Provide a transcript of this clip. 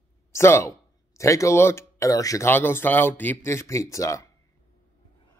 So, take a look at our Chicago-style deep dish pizza.